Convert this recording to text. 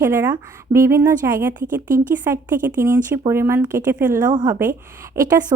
ছেলেরা বিভিন্ন জায়গা থেকে তিনটি সাইড থেকে 3 ইঞ্চি পরিমাণ কেটে ফেললেও হবে। এটা।